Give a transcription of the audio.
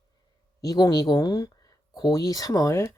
2020 고2 3월.